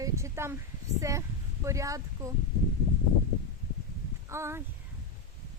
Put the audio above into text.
Чи там все в порядку. Ай.